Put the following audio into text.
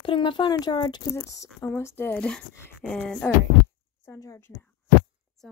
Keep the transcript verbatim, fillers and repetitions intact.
Putting my phone on charge because it's almost dead. And alright, it's on charge now. So.